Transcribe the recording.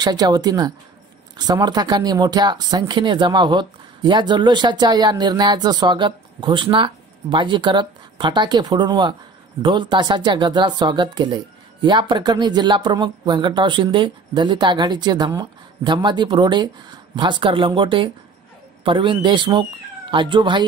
पक्षाच्या वतीनं समर्थकांनी मोठ्या संख्येने जमा होत या जल्लोषाच्या या निर्णयाचं स्वागत घोषणाबाजी करत फटाके फोडून व ढोल ताशाच्या गजरात स्वागत केले. या प्रकरणी जिल्हाप्रमुख व्यंकटराव शिंदे, दलित आघाडीचे धम्मदीप रोडे, भास्कर लंगोटे, परवीन देशमुख, आजूभाई.